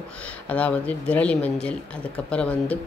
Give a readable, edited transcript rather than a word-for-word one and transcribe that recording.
அதாவது விரலி மஞ்சள், அதுக்கப்புறம் வந்து.